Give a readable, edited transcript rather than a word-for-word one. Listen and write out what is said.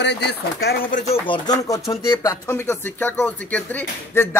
ଯେ ସରକାରଙ୍କ ଉପରେ ଯେଉଁ ଗର୍ଜନ କରିଛନ୍ତି ପ୍ରାଥମିକ ଶିକ୍ଷକ ଓ ଶିକ୍ଷୟିତ୍ରୀ ଯେ।